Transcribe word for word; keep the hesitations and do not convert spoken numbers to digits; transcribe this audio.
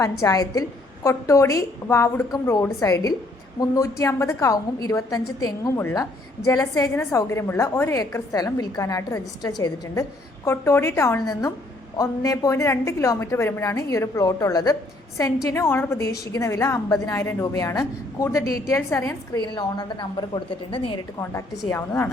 പഞ്ചായത്തിൽ കൊട്ടോടി വാവുടുക്കം റോഡ് സൈഡിൽ മുന്നൂറ്റി അമ്പത് കവുങ്ങും ഇരുപത്തഞ്ച് തെങ്ങുമുള്ള ജലസേചന സൗകര്യമുള്ള ഒരേക്കർ സ്ഥലം വിൽക്കാനായിട്ട് രജിസ്റ്റർ ചെയ്തിട്ടുണ്ട്. കൊട്ടോടി ടൗണിൽ നിന്നും ഒന്നേ പോയിൻറ്റ് രണ്ട് കിലോമീറ്റർ വരുമ്പോഴാണ് ഈ ഒരു പ്ലോട്ട് ഉള്ളത്. സെന്റിന് ഓണർ പ്രതീക്ഷിക്കുന്ന വില അമ്പതിനായിരം രൂപയാണ്. കൂടുതൽ ഡീറ്റെയിൽസ് അറിയാൻ സ്ക്രീനിൽ ഓണറുടെ നമ്പർ കൊടുത്തിട്ടുണ്ട്, നേരിട്ട് കോൺടാക്ട് ചെയ്യാവുന്നതാണ്.